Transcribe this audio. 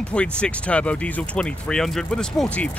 1.6 turbo diesel 2300 with a sporty